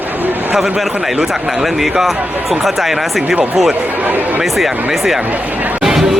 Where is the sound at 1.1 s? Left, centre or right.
Centre.